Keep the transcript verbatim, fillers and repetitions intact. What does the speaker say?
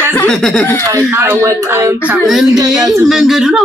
አይታወቅም። እንዴ መንገዱ ነው።